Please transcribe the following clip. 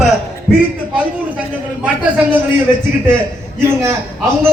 பிரித்து 13 சங்கங்களும் மற்ற சங்கங்களையும் வச்சுக்கிட்டு இவங்க அவங்க.